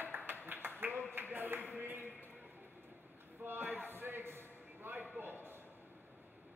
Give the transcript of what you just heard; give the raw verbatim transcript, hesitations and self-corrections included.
Stroke to Delhi three, five, six, right box.